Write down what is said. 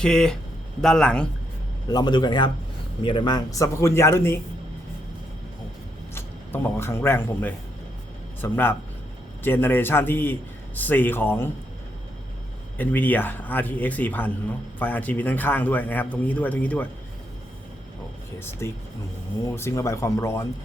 เค ด้านหลังเรามาดูกันครับ มีอะไรบ้างสรรพคุณยารุ่นนี้ ต้องบอกว่าครั้งแรกของผมเลยสำหรับ generation ที่ 4 ของ NVIDIA RTX 4000เนาะไฟ RGB ด้านข้างด้วยนะครับ ตรงนี้ด้วย ตรงนี้ด้วย โอเค stick โอ้โห sink ระบายความร้อน